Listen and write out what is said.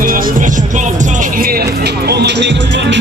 Special talk here. All my niggas from the